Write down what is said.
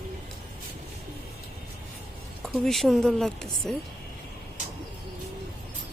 খুবই সুন্দর লাগতেছে।